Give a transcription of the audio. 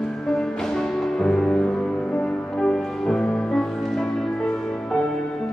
(no speech)